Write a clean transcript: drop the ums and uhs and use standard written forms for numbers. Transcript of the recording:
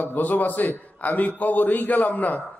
গজব আছে, আমি কবরেই গেলাম না।